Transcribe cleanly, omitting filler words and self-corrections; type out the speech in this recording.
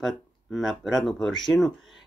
na radnu površinu.